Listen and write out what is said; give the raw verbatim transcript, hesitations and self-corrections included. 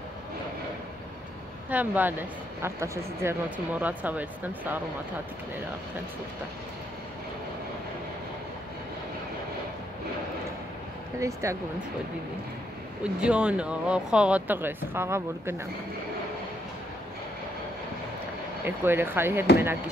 Հեմ բան ես, Արտաշեսի ձեռնոցը մոռացա վերցնեմ, սառում ա թաթիկները արդեն ցուրտ է։ Հրեշտակ ոնց որ լինի։ Ու Ջոնը, խաղատղ ես, խաղա որ գնանք։ Երկու երեխայի հետ մենակ։